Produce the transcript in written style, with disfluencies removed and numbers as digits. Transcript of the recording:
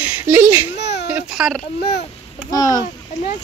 للبحر. أنا.